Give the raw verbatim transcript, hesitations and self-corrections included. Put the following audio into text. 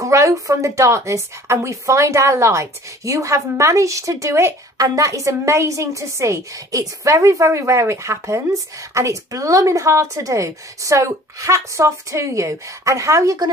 Grow from the darkness and we find our light. You have managed to do it, and that is amazing to see. It's very, very rare it happens, and it's blooming hard to do. So hats off to you. And how you're gonna